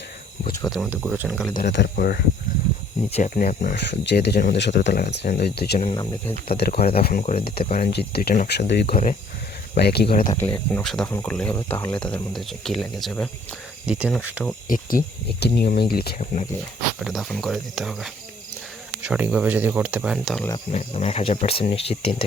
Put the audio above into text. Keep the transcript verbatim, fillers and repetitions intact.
ভোজপত্রের মধ্যে গুরুচন কালি দ্বারা। তারপর নিচে আপনি আপনার যে দুজনের মধ্যে শত্রুতা লাগাতে চান ওই দুজনের নাম লিখে তাদের ঘরে দাফন করে দিতে পারেন। যদি দুইটা নকশা দুই ঘরে বা একই ঘরে থাকলে একটা নকশা দাফন করলেই হবে, তাহলে তাদের মধ্যে কি লেগে যাবে। দ্বিতীয় নকশাটাও একই একই নিয়মেই লিখে আপনাকে ওটা দাফন করে দিতে হবে। সঠিকভাবে যদি করতে পারেন তাহলে আপনি একদম এক হাজার পার্সেন্ট নিশ্চিত তিন থেকে।